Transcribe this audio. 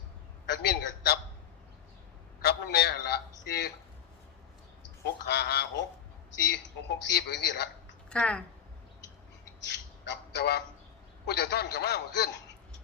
แอดมินก็จับ ครับน้ำแน่ละ 46556 4664 ไปจังซี่ละ ค่ะ ครับ แต่ว่าผู้เจ้าท่อนก็มาเมื่อคืน